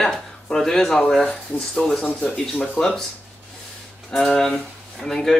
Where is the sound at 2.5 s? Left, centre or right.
Left.